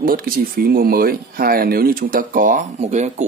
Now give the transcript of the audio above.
Bớt cái chi phí mua mới. Hai là nếu như chúng ta có một cái cũ.